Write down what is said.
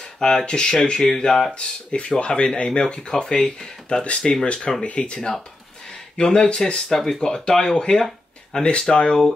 Just shows you that if you're having a milky coffee, that the steamer is currently heating up. You'll notice that we've got a dial here, and this dial